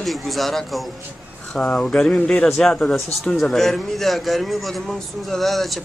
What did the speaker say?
ګزاره کوو. ښه، او ګرمي هم ډېره زیاته ده، څه ستونزه لرئ؟ ګرمي ده، ګرمي خو د موږ ستونزه دا ده چې.